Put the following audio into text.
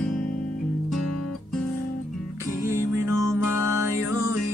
君の迷い。